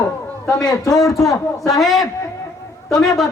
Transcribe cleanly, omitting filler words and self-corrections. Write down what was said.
તમે ચોર છો. સાહેબ, તમે.